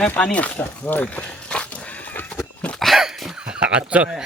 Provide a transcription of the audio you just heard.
पाणी असतं. आजचं.